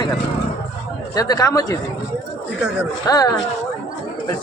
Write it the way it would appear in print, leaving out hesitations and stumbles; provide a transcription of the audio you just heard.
करणार, त्यांचं कामच आहे ते. टीका करायची. हा.